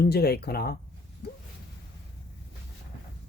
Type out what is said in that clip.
문제가 있거나.